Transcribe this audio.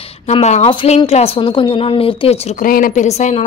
நம்ம offline class வந்து கொஞ்ச நாள் நிறுத்தி வச்சுருக்கிறோம். ஏன்னா பெருசாக என்னால்.